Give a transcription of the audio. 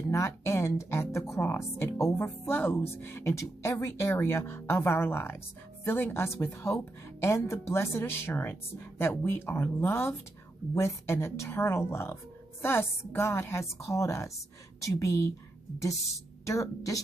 Not end at the cross. It overflows into every area of our lives, filling us with hope and the blessed assurance that we are loved with an eternal love. Thus, God has called us to be